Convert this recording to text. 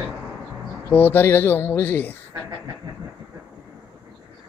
So tarida jo, Amang Polisi.